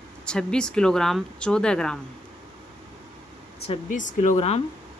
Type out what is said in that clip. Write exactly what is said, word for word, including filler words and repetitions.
छब्बीस किलोग्राम चौदह ग्राम, छब्बीस किलोग्राम।